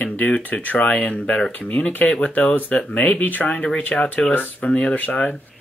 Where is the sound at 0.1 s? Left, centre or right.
Left.